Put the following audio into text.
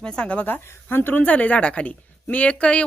सांगा बघा, हंतरून झालंय झाडाखाली. मी एक.